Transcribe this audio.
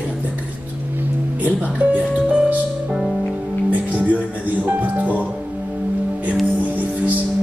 A Cristo. Él va a cambiar tu corazón. Me escribió y me dijo: pastor, es muy difícil.